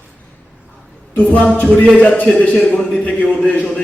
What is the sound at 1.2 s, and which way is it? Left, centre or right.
A man's voice, left.